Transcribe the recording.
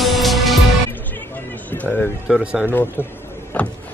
Victoria sahne otur.